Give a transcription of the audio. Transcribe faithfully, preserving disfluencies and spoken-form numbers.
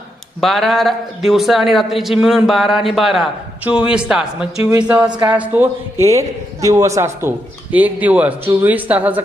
बारा दिवस आणि रात्रीची मिळून बारा आणि बारा चोवीस तास. मग चोवीस तास काय असतो? एक दिवस असतो. एक दिवस चोवीस तासाचा.